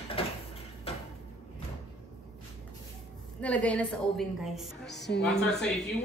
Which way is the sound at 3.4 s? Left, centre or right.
Centre.